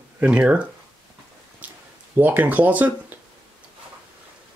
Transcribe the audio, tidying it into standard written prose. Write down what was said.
In here. Walk-in closet.